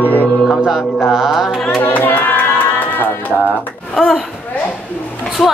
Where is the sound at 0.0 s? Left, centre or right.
Left.